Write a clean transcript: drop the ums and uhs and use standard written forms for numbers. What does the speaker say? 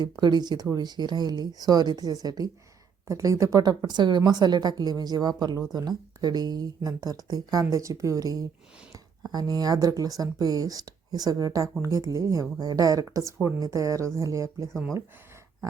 कढीची थोडीशी राहिली, सॉरी त्याच्यासाठी. त्यातलं इथं पटापट सगळे मसाले टाकले, म्हणजे वापरलो होतो ना कढी, नंतर ते कांद्याची प्युरी आणि अद्रक लसण पेस्ट, हे सगळं टाकून घेतले. हे बघा, डायरेक्टच फोडणी तयार झाली आपल्यासमोर.